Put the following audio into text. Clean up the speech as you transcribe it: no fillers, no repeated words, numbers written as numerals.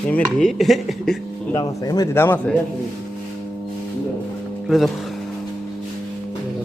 এমনি দাম আছে, এমনি দাম আছে।